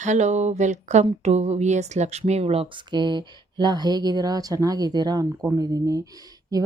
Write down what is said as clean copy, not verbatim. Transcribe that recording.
Hello, welcome to VS Lakshmi ವ್ಲಾಗ್ಸ್ಗೆ. ಎಲ್ಲ ಹೇಗಿದ್ದೀರಾ? ಚೆನ್ನಾಗಿದ್ದೀರಾ ಅಂದ್ಕೊಂಡಿದ್ದೀನಿ.